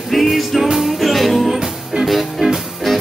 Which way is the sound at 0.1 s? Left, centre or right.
Centre.